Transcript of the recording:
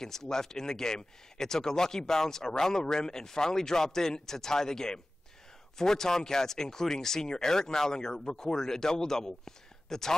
Left in the game. It took a lucky bounce around the rim and finally dropped in to tie the game. 4 Tomcats, including senior Eric Mallinger, recorded a double-double. The